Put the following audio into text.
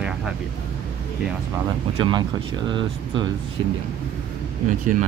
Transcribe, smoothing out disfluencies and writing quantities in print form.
亚特别，1点28分，我觉得蛮可惜的，这个是新娘，因为其实蛮。